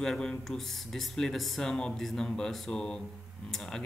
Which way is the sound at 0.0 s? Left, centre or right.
Centre.